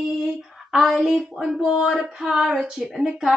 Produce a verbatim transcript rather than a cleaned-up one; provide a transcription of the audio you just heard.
I live on board a pirate ship and the